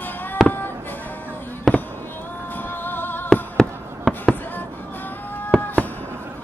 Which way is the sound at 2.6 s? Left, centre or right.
Left.